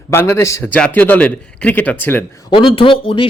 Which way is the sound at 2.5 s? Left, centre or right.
Left.